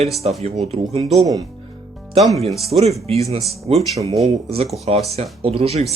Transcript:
Став його другим домом. Там він створив бізнес, вивчив мову, закохався, одружився.